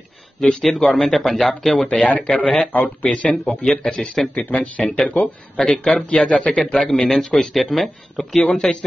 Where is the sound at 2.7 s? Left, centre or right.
Left.